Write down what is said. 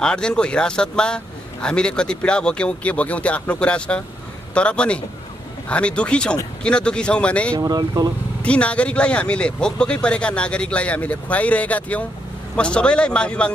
8 दिनको हिरासतमा हामीले कति पीडा भोग्यौँ, के भोग्यौँ त्यो आफ्नो कुरा छ, तर पनि हामी दुखी छौँ। किन दुखी छौँ भने ती नागरिकलाई हामीले भोकभोकै परेका नागरिकलाई हामीले खुवाइरहेका थियौँ। म सबैलाई माफी माग्न।